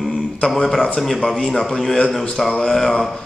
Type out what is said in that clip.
Ta moje práce mě baví, naplňuje neustále a